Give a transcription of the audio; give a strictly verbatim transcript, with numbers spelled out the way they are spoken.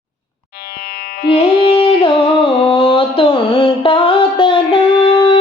ಏನೋ ತುಂಟಾತನ.